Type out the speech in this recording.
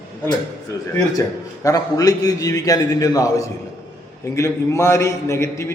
അല്ലേ? തീർച്ചയായിട്ടും. കാരണം പുള്ളിക്ക് ജീവിക്കാൻ ഇതിന്റെ ഒന്നും ആവശ്യമില്ല. എങ്കിലും ഇമ്മാരി നെഗറ്റിവിറ്റി.